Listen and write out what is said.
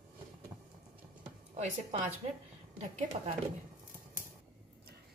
और इसे 5 मिनट ढक के पका लेंगे।